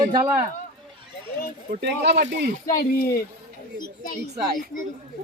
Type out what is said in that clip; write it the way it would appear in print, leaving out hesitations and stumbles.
झाला. टेकला पाटी. काय रे?